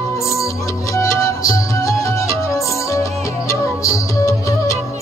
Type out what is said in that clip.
(no speech)